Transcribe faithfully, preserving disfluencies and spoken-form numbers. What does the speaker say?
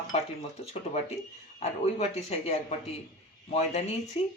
বাটির মতো ছোটো বাটি, আর ওই বাটি সাইজে এক বাটি ময়দা নিয়েছি।